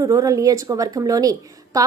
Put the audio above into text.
Rural నియోజకవర్గంలోని.